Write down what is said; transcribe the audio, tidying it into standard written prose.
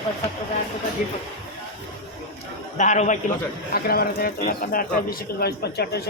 5, 7 रुपये, 8 रुपये, 10 रुपये किलो. 11, 12, 13, 14, 15, 18, 20, 21, 22, 25, 28.